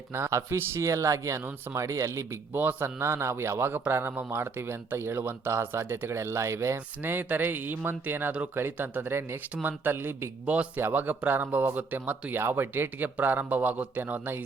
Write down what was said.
ನ ಅಫಿಷಿಯಲ್ ಆಗಿ ಅನೌನ್ಸ್ ಮಾಡಿ ಅಲ್ಲಿ ಬಿಗ್ ಬಾಸ್ ಅನ್ನ ನಾವು ಯಾವಾಗ ಪ್ರಾರಂಭ ಮಾಡ್ತೀವಿ ಅಂತ ಹೇಳುವಂತಹ ಸಾಧ್ಯತೆಗಳೆಲ್ಲ ಇವೆ. ಸ್ನೇಹಿತರೆ, ಈ ಮಂತ್ ಏನಾದರೂ ಕಳೀತಂತಂದ್ರೆ ನೆಕ್ಸ್ಟ್ ಮಂತ್ ಅಲ್ಲಿ ಬಿಗ್ ಬಾಸ್ ಯಾವಾಗ ಪ್ರಾರಂಭವಾಗುತ್ತೆ ಮತ್ತು ಯಾವ ಡೇಟ್ಗೆ ಪ್ರಾರಂಭವಾಗುತ್ತೆ ಅನ್ನೋದನ್ನ.